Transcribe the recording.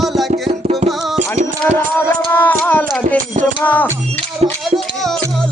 ఆలకించుమా. అన్న రాఘవ ఆలకించుమా. రాఘవ.